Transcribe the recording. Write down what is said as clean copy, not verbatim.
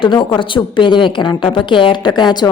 കുറച്ച് ഉപ്പേരി വെക്കണം കേട്ടോ. അപ്പോൾ ക്യാരറ്റൊക്കെ ഞാൻ